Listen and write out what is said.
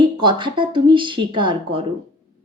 এই কথাটা তুমি স্বীকার করো।